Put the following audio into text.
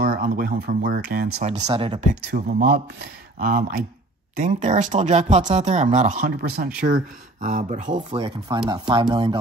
On the way home from work, and so I decided to pick two of them up. I think there are still jackpots out there. I'm not 100% sure, but hopefully I can find that $5 million.